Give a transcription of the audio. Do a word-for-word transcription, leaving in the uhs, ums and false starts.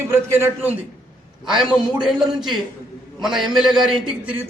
బ్రతికేనట్లుంది. ఆయమ్మ మూడేండ్ల నుంచి మన ఎమ్మెల్యే గారి ఇంటికి తిరిగి.